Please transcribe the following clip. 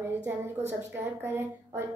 मेरे चैनल को सब्सक्राइब करें और।